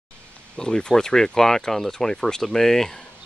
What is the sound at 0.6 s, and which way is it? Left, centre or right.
Speech, centre.